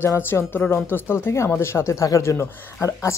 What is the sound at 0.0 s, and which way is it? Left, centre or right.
A woman's voice, left.